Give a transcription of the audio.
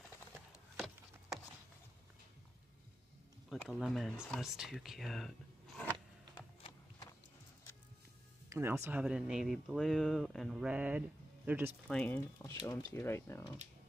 With the lemons, that's too cute. And they also have it in navy blue and red. They're just plain. I'll show them to you right now.